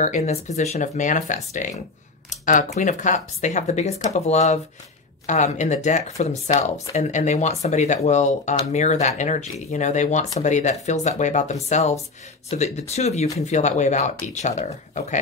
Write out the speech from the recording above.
In this position of manifesting. Queen of Cups. They have the biggest cup of love in the deck for themselves, and they want somebody that will mirror that energy. You know, they want somebody that feels that way about themselves so that the two of you can feel that way about each other. Okay.